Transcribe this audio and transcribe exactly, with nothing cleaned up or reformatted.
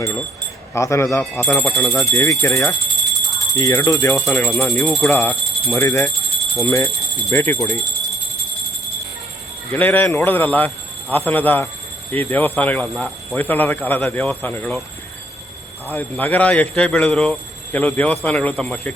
ಹಾಸನದ ಹಾಸನ ಪಟ್ಟಣದ ದೇವಿಕೆರೆಯ ಈ ಎರಡು ದೇವಸ್ಥಾನಗಳನ್ನು ನೀವು ಕೂಡ ಮರಿದೆ ಒಮ್ಮೆ ಭೇಟಿ ಕೊಡಿ. ಗೆಳೆಯರೇ, ನೋಡಿದ್ರಲ್ಲ ಹಾಸನದ ಈ ದೇವಸ್ಥಾನಗಳನ್ನು, ಹೊಯ್ಸಳರ ಕಾಲದ ದೇವಸ್ಥಾನಗಳು. ಆ ನಗರ ಎಷ್ಟೇ ಬೆಳೆದರೂ ಕೆಲವು ದೇವಸ್ಥಾನಗಳು ತಮ್ಮ ಶಕ್ತಿ.